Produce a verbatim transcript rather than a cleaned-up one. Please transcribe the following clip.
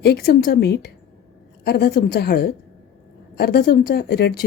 एक चमचा मीठ, अर्धा चमचा हळद, अर्धा चमचा रेड.